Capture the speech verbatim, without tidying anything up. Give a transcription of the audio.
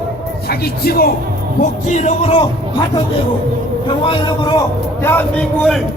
사기치고 복지 이름으로 파탄내고 평화 이름으로 대한민국을.